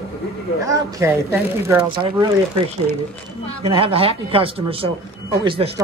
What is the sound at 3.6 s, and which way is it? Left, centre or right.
Speech, centre.